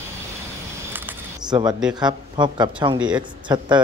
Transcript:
สวัสดีครับ พบกับช่อง DX Shutter.